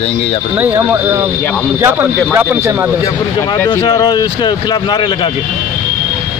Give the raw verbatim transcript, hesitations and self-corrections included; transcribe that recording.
जाएंगे या फिर नहीं, हम ज्ञापन ज्ञापन के माध्यम से ज्ञापन के माध्यम से और इसके खिलाफ नारे लगा के।